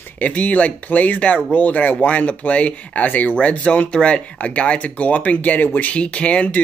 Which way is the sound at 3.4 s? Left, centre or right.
Left.